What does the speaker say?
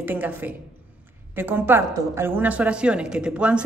Tenga fe. Te comparto algunas oraciones que te puedan